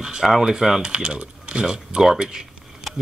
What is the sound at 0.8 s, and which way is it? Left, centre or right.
Speech, right.